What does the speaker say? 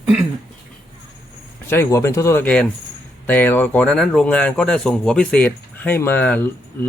ใช้หัวเป็น total scan แต่ก่อนหน้านั้นโรงงานก็ได้ส่งหัวพิเศษให้มา